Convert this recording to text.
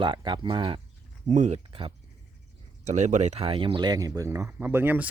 ละกลับมามืดครับ ก็เลยบ่ได้ถ่ายยามมื้อแลงให้เบิ่งเนาะมาเบิ่งยาม